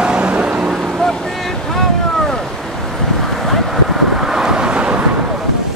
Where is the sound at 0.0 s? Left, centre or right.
Centre.